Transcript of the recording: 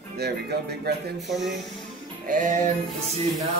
There we go. Big breath in for me. And let's see now.